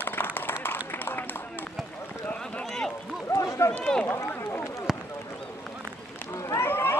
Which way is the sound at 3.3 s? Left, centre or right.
Left.